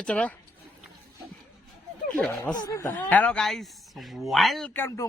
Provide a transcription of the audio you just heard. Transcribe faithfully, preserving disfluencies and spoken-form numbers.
কি অবস্থা? Hello guys, welcome to.